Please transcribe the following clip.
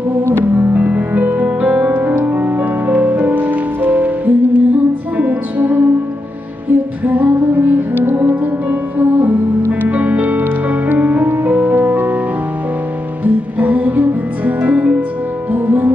When I tell a joke, you probably heard it before. But I have a talent, a